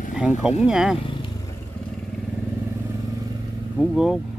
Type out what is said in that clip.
Hàng khủng nha. Hugo.